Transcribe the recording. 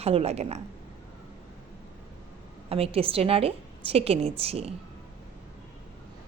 ভালো লাগে না। আমি একটি স্ট্রেনারে ছেঁকে নিচ্ছি।